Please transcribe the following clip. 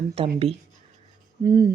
தம்பி. ம்.